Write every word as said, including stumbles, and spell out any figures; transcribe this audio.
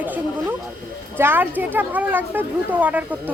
কালেকশনগুলো যার যেটা ভালো লাগবে দ্রুত অর্ডার করতে।